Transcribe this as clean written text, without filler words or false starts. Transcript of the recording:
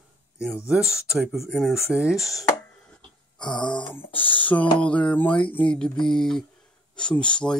You know, this type of interface. So there might need to be some slight